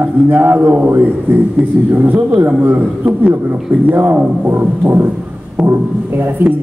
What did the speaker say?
Imaginado, qué sé yo. Nosotros éramos de los estúpidos que nos peleábamos por